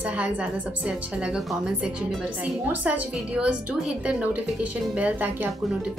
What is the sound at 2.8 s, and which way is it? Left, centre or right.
Speech, right.